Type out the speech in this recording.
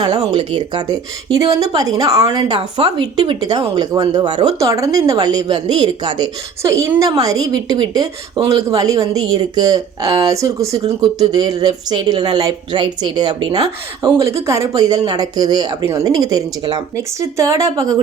உங்களுக்கு இருக்காது. இது வந்து பார்த்தீங்கன்னா ஆன் அண்ட் ஆஃபாக விட்டு விட்டு தான் உங்களுக்கு வந்து வரும். தொடர்ந்து இந்த வலி வந்து இருக்காது. ஸோ இந்த மாதிரி விட்டு விட்டு உங்களுக்கு வலி வந்து இருக்குது, சுருக்கு சுருக்குன்னு குத்துது லெஃப்ட் சைடு இல்லைன்னா ரைட் சைடு அப்படின்னா உங்களுக்கு கருப்பதிதல் நடக்குது அப்படின்னு வந்து நீங்கள் தெரிஞ்சுக்கலாம். நெக்ஸ்ட் தேர்டாக பார்க்கக்கூடிய